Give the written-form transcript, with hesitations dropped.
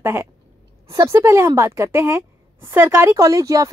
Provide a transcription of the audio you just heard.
है। सबसे पहले हम बात करते हैं सरकारी कॉलेज या।